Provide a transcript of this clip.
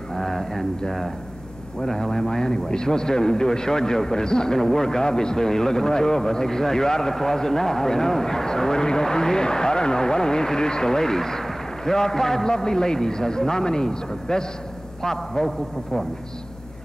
And where the hell am I anyway? You're supposed to do a short joke, but it's not going to work, obviously, when you look at the two of us. Exactly. You're out of the closet now, I know. So where do we go from here? I don't know. Why don't we introduce the ladies? There are five lovely ladies as nominees for Best Pop Vocal Performance.